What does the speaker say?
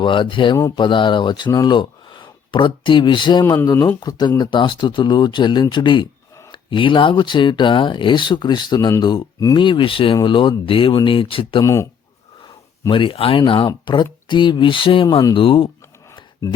అధ్యాయము 16వ వచనంలో ప్రతి విషయమందును కృతజ్ఞతాస్తుతులు చెల్లించుడి, ఈలాగు చేయుట యేసుక్రీస్తునందు మీ విషయములో దేవుని చిత్తము. మరి ఆయన ప్రతి విషయమందు.